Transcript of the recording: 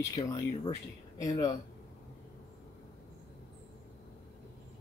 East Carolina University. And